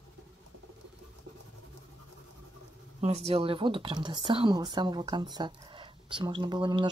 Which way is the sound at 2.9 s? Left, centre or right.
Right.